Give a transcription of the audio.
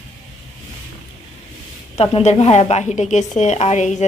তো আপনাদের ভাইয়া বাহিরে গেছে, আর এই যে।